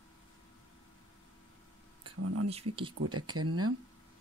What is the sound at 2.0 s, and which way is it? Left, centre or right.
Speech, right.